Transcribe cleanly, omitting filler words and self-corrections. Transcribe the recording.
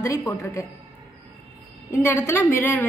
போட்டிருக்கேன். இந்த இடத்துல மிரர்.